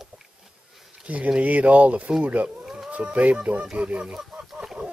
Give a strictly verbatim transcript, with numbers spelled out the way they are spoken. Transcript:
He's gonna eat all the food up so Babe don't get any.